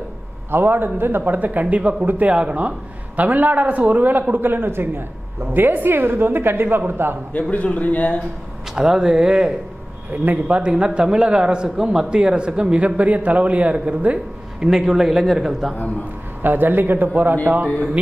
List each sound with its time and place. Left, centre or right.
0.5 s a man's voice: right
7.5 s speech: left
8.7 s a man's voice: centre
10.1 s a man's voice: right
10.6 s a man's voice: right
14.6 s a man's voice: centre
16.4 s a man's voice: right